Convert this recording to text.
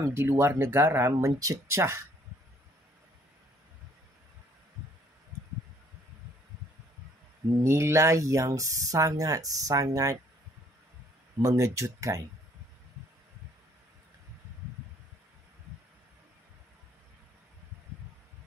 Di luar negara mencecah nilai yang sangat-sangat mengejutkan.